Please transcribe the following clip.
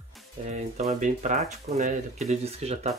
Então é bem prático, né? Aqui ele diz que já está